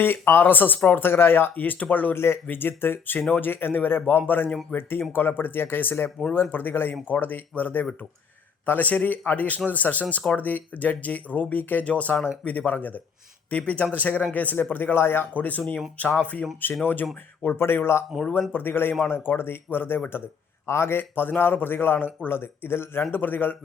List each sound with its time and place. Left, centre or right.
0.0 s speech: left